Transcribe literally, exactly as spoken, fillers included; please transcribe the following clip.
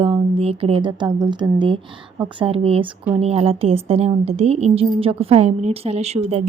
ఉంది, ఇక్కడ ఏదో తగులుతుంది, ఒకసారి వేసుకొని అలా తీస్తూనే ఉంటుంది. ఇంచుమించు ఒక ఫైవ్ మినిట్స్ అలా షూ దగ్గర.